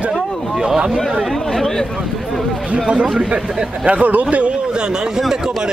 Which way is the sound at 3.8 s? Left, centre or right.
Right.